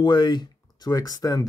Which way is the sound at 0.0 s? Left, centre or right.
Left.